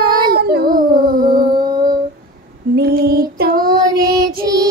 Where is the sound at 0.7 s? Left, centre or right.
Right.